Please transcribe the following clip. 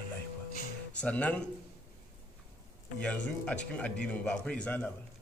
Wallahi kuwa. Sannan yanzu a cikin addinin ba akwai Izala ba.